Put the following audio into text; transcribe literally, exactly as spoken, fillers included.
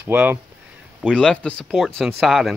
Well, we left the supports inside and